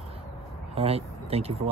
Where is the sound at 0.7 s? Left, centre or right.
Centre.